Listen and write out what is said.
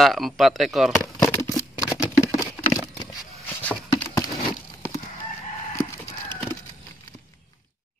4 ekor.